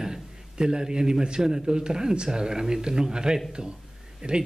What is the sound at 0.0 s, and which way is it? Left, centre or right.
A man's voice, centre.